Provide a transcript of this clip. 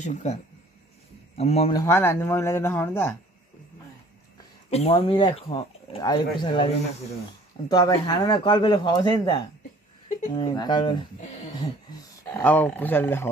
सुक्खा मम्मीले खुवाला अनि मम्मीलाई त नखुवाउनु त। मम्मीलाई अहिले कुशललाई तपाईँ खानु न, कल्पेले खुवाउँछ नि त। अब कुशलले।